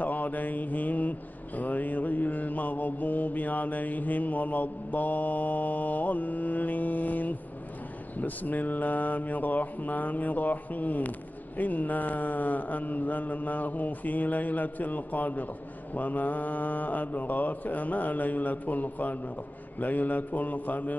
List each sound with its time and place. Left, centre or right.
0.0 s mantra: left